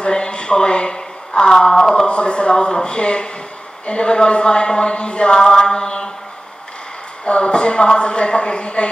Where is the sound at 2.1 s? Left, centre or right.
Left.